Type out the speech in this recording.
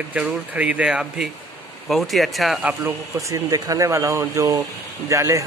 ज़रूर खरीदें आप भी। बहुत ही अच्छा आप लोगों को सीन दिखाने वाला हूँ जो जाले।